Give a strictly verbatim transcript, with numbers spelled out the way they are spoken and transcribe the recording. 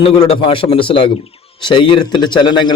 കണ്ണുകളുടെ ഭാഷ മനസ്സിലാകും. ശരീരത്തിന്റെ ചലനങ്ങൾ.